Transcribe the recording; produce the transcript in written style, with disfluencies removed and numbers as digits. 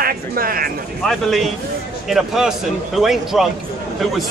Man. I believe in a person who ain't drunk, who was